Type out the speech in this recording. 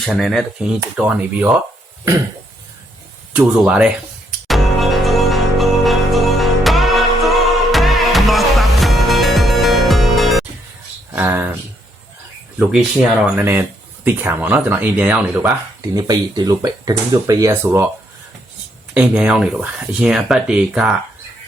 Channel နဲ့သခင်ကြီး TikTok ကနေပြီးတော့ ကြိုဆိုပါတယ်။ အဲ location ကတော့နည်းနည်းတိခံပါတော့ကျွန်တော်အိမ်ပြန်ရောက်နေလို့ပါ။ဒီနေ့ပိတ်ဒီလိုပိတ်တရင်တို့ပိတ်ရက်ဆိုတော့အိမ်ပြန်ရောက်နေလို့ပါ။အရင်အပတ်တွေက